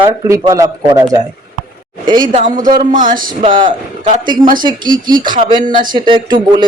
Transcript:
কৃপা লাভ করা যায়। এই দামোদর মাস বা কার্তিক মাসে কি কি খাবেন না সেটা একটু বলে।